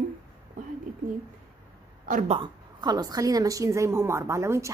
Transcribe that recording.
1 2 4. خلاص خلينا ماشيين زي ما هم 4. لو انت.